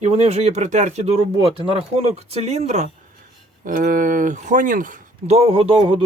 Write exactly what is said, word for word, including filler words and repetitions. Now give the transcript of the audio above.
І вони вже є притерті до роботи. На рахунок циліндра, е, хонінг довго-довго.